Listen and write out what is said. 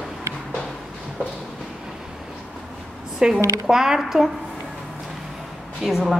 Segundo quarto, piso.